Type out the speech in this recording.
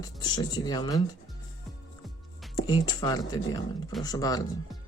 Trzeci diament i czwarty diament. Proszę bardzo.